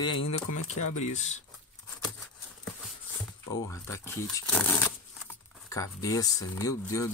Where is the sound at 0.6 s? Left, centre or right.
Left.